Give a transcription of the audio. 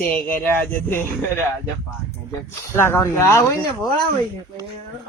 ദേവരാജ ദേവരാജ പാകജ. പോടാ.